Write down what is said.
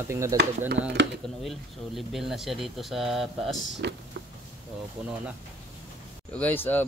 Ating nadagdagan ng silicone oil. So level na siya dito sa taas. So puno na. So guys,